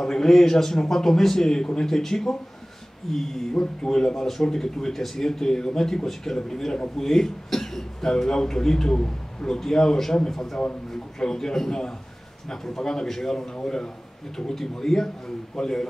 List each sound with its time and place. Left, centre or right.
0.0 s a man's voice: centre
1.9 s a man's voice: centre
3.5 s a man's voice: left
9.6 s a man's voice: centre